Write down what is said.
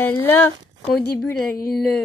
Là, qu'au début, le